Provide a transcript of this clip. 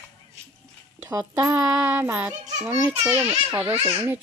Dhos tag mas muab niag tshuab coj mus dhos rau saum niag.